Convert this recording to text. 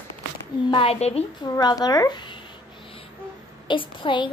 My baby brother is playing.